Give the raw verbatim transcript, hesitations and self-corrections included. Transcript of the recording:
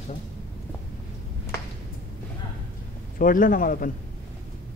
सोडलं ना मला पण.